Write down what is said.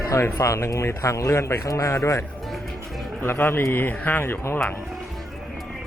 อีกฝั่งหนึ่งมีทางเลื่อนไปข้างหน้าด้วย แล้วก็มีห้างอยู่ข้างหลัง